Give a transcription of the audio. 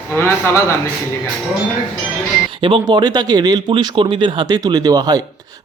এবং পরে তাকে রেল পুলিশ কর্মীদের হাতে তুলে দেওয়া হয়।